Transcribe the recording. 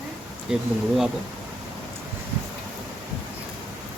એક ભૂંગળું આપો.